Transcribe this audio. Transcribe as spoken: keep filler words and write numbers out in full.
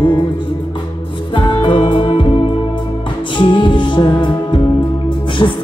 W taką ciszę. Wszystko.